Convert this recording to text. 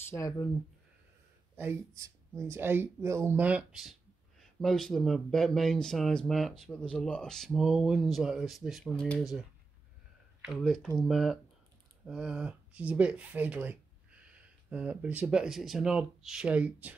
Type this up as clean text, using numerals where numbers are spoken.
7, 8, I think it's 8 little maps. Most of them are main size maps, but there's a lot of small ones like this. This one here is a little map. She's a bit fiddly, but it's an odd shaped.